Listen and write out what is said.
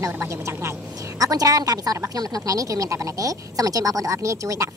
នៅរបស់យើងប្រចាំថ្ងៃ។ អរគុណច្រើន។ ការពិសោធន៍របស់ខ្ញុំនៅក្នុងថ្ងៃនេះគឺមានតែប៉ុណ្ណេះទេ។ សូមអញ្ជើញបងប្អូនទាំងអស់គ្នាជួយដាក់